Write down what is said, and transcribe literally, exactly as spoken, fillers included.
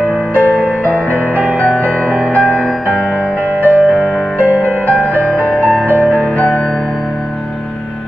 (no speech)